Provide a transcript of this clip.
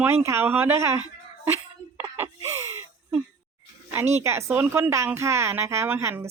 ม้อยขาวเขาเด้อค่ะ อันนี้กะโซนคนดังค่ะนะคะบางหัน